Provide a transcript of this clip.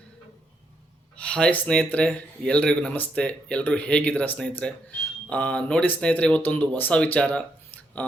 Hi ಸ್ನೇಹಿತರೆ, ಎಲ್ರಿಗೂ ನಮಸ್ತೆ. ಎಲ್ಲರೂ ಹೇಗಿದ್ದೀರಾ ಸ್ನೇಹಿತರೆ? ನೋಡಿ ಸ್ನೇಹಿತರೆ, ಇವತ್ತೊಂದು ಹೊಸ ವಿಚಾರ.